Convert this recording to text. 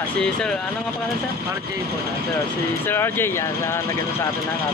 Si Sir, ano nga pangalan, sir? RJ po. Sir, si Sir RJ, yan, na nagano sa atin ng